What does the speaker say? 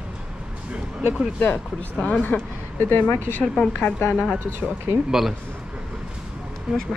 لە کوردستان لە دایماکیش هەر بەم کاردانە هاتوچۆ ئەکەین. بەڵێ. ئەمەش.